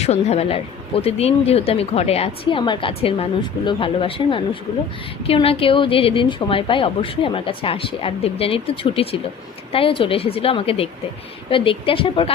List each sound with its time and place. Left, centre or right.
0.0 s speech: left